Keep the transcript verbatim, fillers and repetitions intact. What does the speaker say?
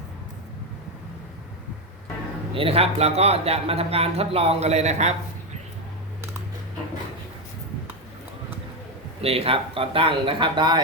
นี่นะครับเราก็จะมาทำการทดลองกันเลยนะครับ นี่ครับก็ตั้งนะครับได้